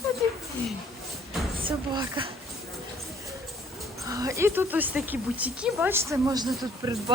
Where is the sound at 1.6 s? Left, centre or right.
Centre.